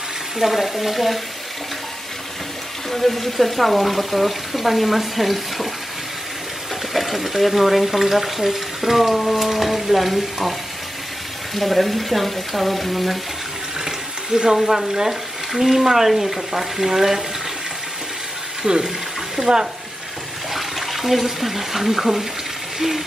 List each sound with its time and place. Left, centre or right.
0.4 s speech: centre
2.9 s speech: centre
6.9 s speech: centre
11.5 s speech: centre
14.3 s speech: right
14.6 s speech: centre
18.6 s speech: right
19.3 s speech: centre
20.5 s speech: centre